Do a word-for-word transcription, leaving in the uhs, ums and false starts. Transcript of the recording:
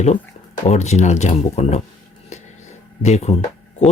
হলো অরিজিনাল জাম্বু কন্ডম। দেখুন।